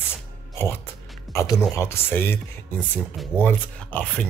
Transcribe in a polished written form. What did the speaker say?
Hot. I don't know how to say it in simple words. I think.